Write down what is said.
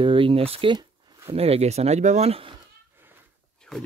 Így néz ki, még egészen egybe van. Úgyhogy